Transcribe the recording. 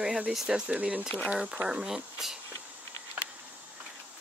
We have these steps that lead into our apartment.